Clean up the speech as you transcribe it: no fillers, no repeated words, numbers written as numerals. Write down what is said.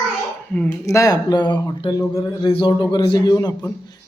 नाही, आपलं हॉटेल वगैरे, रिसॉर्ट वगैरे जे घेऊ ना आपण.